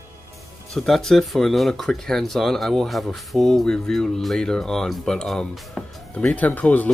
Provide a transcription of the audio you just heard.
So that's it for another quick hands-on. I will have a full review later on, but the Mate 10 Pro is